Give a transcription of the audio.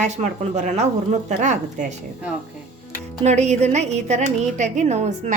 Mash ಮಾಡ್ಕೊಂಡು ಬರೋಣ, ಹುರ್ನದ ಥರ ಆಗುತ್ತೆ ಅಷ್ಟೇ. ನೋಡಿ, ಇದನ್ನು ಈ ಥರ ನೀಟಾಗಿ ನಾವು.